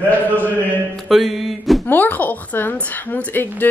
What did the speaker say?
Heb er zin in. Hoi. Morgenochtend moet ik